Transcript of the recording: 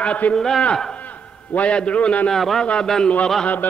الله ويدعوننا رغبا ورهبا.